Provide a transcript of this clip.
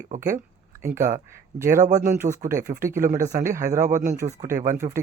Okay, ఇంకా జహీరాబాద్ నుంచి చూసుకుంటే 50 కిలోమీటర్స్ అండి. హైదరాబాద్ నుంచి చూసుకుంటే 150.